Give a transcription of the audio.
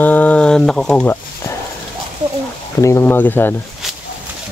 Nakukuha. Oo. Kaninang maga sana.